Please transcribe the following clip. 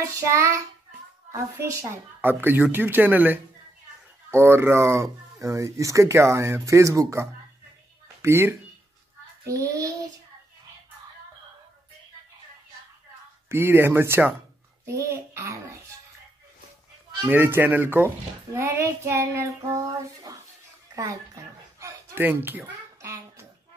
Shah official. आपका YouTube channel है और इसका क्या है फेसबुक का? पीर अहमद शाह। पीर अहमद शाह। मेरे चैनल को सब्सक्राइब करो। Thank you. Thank you.